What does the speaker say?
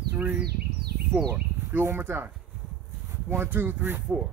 3, 4. Do it one more time. 1, 2, 3, 4.